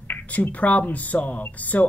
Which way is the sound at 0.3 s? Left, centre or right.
Left.